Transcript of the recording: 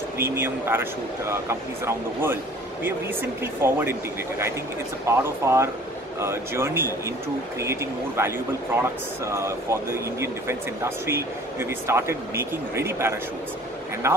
Premium parachute companies around the world. We have recently forward integrated. I think it's a part of our journey into creating more valuable products for the Indian defense industry, where we started making ready parachutes. And now